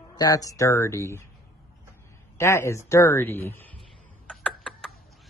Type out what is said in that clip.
That's dirty. That is dirty.